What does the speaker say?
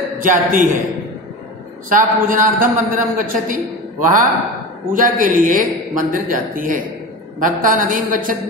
जाती है। सा पूजनार्थम मंदिरम गच्छति, वह पूजा के लिए मंदिर जाती है। भक्ता नदीम गच्छन्ति।